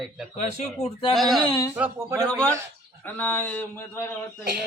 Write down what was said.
કશું કૂટતા નહીં. બરોબર. અને એ ઉમેદવાર હવે તૈયાર.